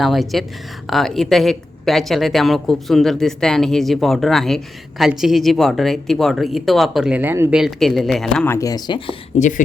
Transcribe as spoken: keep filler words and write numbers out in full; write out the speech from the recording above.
लावायचे आहेत. इथं हे पॅच आलं आहे, त्यामुळे खूप सुंदर दिसतं आहे. आणि ही जी बॉर्डर आहे, खालची ही जी बॉर्डर आहे, ती बॉर्डर इथं वापरलेलं आहे आणि बेल्ट केलेलं आहे ह्याला मागे असे जे फिट.